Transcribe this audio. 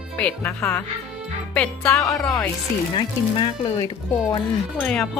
เป็ดนะคะ เป็ดเจ้าอร่อย สีน่ากินมากเลยทุกคนเลยอะพ่อ